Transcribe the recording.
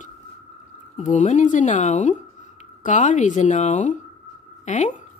Woman is a noun, car is a noun, and